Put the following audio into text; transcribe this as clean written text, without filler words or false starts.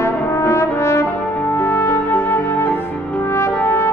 (no speech)